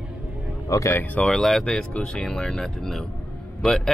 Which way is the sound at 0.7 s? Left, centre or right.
Left.